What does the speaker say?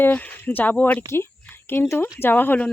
যাবো আর কি, কিন্তু যাওয়া হলো না।